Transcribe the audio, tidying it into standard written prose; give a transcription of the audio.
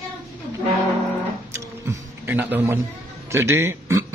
Enak teman-teman. Jadi.